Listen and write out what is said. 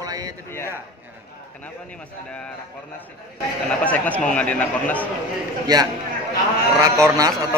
Mulai aja dulu ya. Kenapa nih Mas ada Rakornas sih? Kenapa Seknas mau ngadain Rakornas? Ya, Rakornas atau